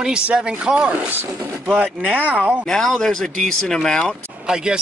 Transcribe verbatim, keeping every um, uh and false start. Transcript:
twenty-seven cars. But now, now there's a decent amount. I guess.